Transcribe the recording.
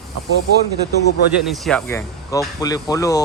Apa pun kita tunggu projek ni siap, geng. Kau boleh follow.